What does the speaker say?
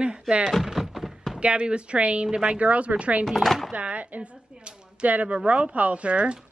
That Gabby was trained, my girls were trained to use that instead of a rope halter.